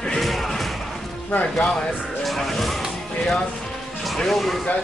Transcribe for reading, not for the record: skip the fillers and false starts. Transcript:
Ryan Gauntlet and SCC Chaos. They always.